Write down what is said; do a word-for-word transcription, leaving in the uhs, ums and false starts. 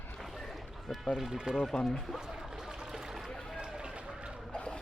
বাড়ির ভিতরেও পানি।